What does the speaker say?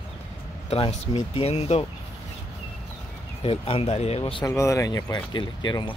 Transmitiendo el andariego salvadoreño, pues aquí les quiero mostrar.